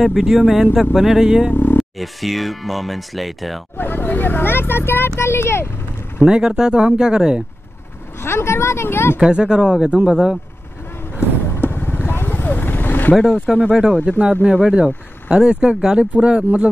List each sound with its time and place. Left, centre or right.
0.0 s speech: centre
1.5 s vehicle: left
1.8 s speech: centre
3.7 s speech: left
6.2 s speech: centre
8.2 s speech: left
9.2 s speech: centre
11.5 s vehicle: left
13.1 s speech: centre
14.2 s speech: right
14.5 s speech: centre